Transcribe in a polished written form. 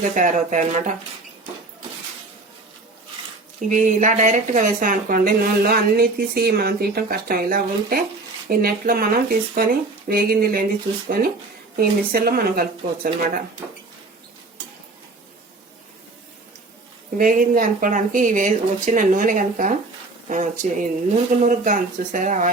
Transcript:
తయారవుతాయి అన్నమాట. ఇవి ఇలా డైరెక్ట్గా వేసామనుకోండి నూనెలో అన్నీ తీసి మనం తీయటం కష్టం. ఇలా ఉంటే ఈ నెట్లో మనం తీసుకొని వేగింది లేనిది చూసుకొని ఈ మిక్సర్లో మనం కలుపుకోవచ్చు అనమాట. వేగింది అనుకోవడానికి వచ్చిన నూనె కనుక నురుగు నురుగ్గా ఉంది చూసారా.